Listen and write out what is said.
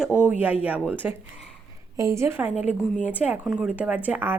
ও ইয়া ইয়া বলছে। এই যে ফাইনালি ঘুমিয়েছে। এখন ঘড়িতে বাজছে।